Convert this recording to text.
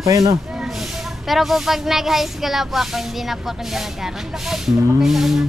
Pa yun, no? Pero po pag nag-high school na po ako, hindi na po ako nag-aral.